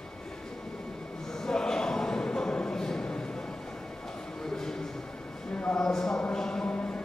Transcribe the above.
You know, smart question.